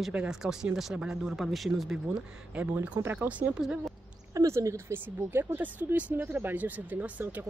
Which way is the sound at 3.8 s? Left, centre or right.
Right.